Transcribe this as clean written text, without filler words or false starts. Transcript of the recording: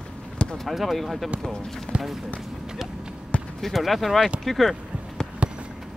잘 잡아, 이거 할 때부터. 잘 밑에. Quicker, left and right, quicker.